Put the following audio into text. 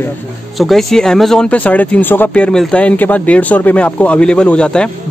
So guys ये Amazon पे 350 का पेयर मिलता है, इनके बाद 150 रुपये में आपको अवेलेबल हो जाता है।